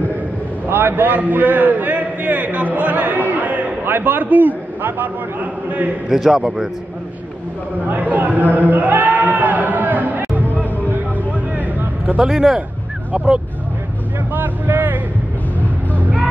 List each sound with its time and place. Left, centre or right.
0.7 s a man's voice: right
6.0 s a man's voice: centre
7.9 s a man's voice: right
8.5 s a sound: right
10.4 s music: left
10.9 s a sound: right
12.2 s a man's voice: centre
13.1 s speech: right
14.3 s a sound: right
16.0 s music: right